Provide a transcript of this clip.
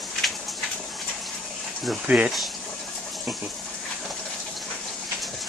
The bitch.